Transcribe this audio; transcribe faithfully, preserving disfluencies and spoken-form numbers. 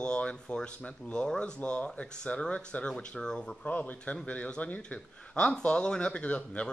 Law enforcement, Laura's Law, et cetera, et cetera, which there are over probably ten videos on YouTube. I'm following up because I've never